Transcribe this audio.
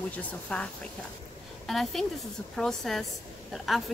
Languages of Africa. And I think this is a process that Africa